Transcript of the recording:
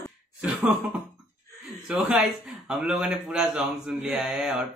So guys, हम लोगों ने पूरा सॉन्ग सुन लिया है और।